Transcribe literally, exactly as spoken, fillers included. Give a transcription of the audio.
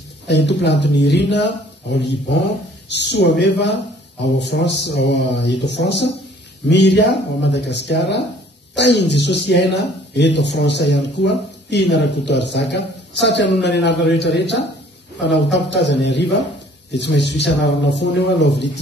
Tahin'ny Tompo Antony Irina ao Liban, Soameva ao France, ao eto France, Miria ao Madagasikara, Tahin'i Jesosy Aina eto France ihany koa, Tiana Rakotoarizaka. Satria hanonona ny anarana rehetrarehetra fa na ho tapitra aza ny hariva dia tsy maintsy misy anarana foana eo. Lovely.